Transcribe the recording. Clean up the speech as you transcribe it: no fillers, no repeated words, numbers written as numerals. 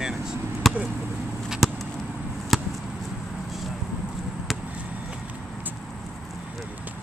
Mechanics.